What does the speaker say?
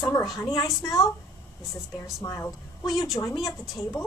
Summer honey I smell? Mrs. Bear smiled. Will you join me at the table?